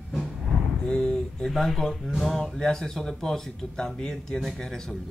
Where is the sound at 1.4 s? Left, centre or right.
Centre.